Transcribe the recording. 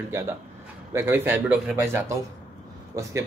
किया था। मैं कभी फैमिली डॉक्टर के पास जाता हूँ, उसके।